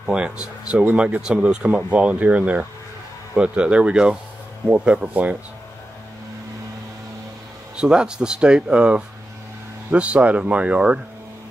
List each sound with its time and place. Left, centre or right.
0.0 s speech: centre
7.7 s speech: centre